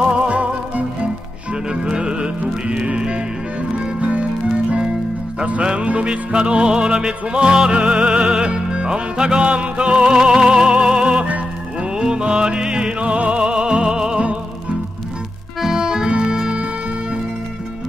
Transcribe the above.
Je ne peux t'oublier. Sta sento pescatore mezzo mare, canta, canta, o marina.